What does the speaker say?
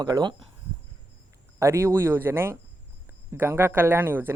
ಅರಿವು ಯೋಜನೆ, ಗಂಗಾ ಕಲ್ಯಾಣ ಯೋಜನೆ.